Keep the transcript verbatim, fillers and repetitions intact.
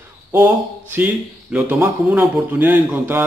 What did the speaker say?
O si lo tomás como una oportunidad de encontrar.